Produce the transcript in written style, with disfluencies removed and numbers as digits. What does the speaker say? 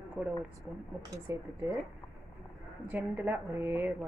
கூட ஒரு ஸ்பூன் உப்பு சேர்த்துட்டு ஜென்டலாக ஒரே ஒரு.